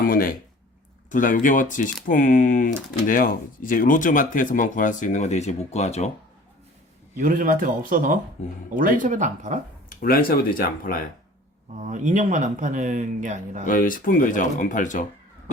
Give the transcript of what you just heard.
라무네 둘 다 요괴워치 식품인데요. 이제 로즈마트에서만 구할 수 있는 건데 이제 못 구하죠. 유로즈마트가 없어서 온라인 샵에도 안 팔아? 온라인 샵에도 이제 안 팔아요. 아, 인형만 안 파는 게 아니라 식품도 이제 안 팔죠.